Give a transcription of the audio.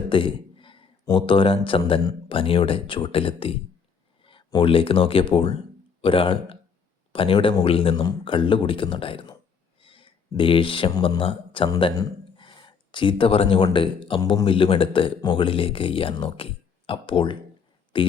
മൂത്തോരാൻ ചന്ദൻ പനയുടെ ചുവട്ടിലെത്തി. മുകളിലേക്ക് നോക്കിയപ്പോൾ ഒരാൾ പനയുടെ മുകളിൽ നിന്നും കള്ള് കുടിക്കുന്നുണ്ടായിരുന്നു. ദേഷ്യം വന്ന ചന്ദൻ ചീത്ത പറഞ്ഞുകൊണ്ട് അമ്പും വില്ലുമെടുത്ത് മുകളിലേക്ക് എയ്യാൻ നോക്കി. അപ്പോൾ തീ.